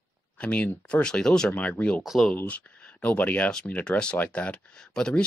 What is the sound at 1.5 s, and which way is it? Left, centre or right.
Speech, left.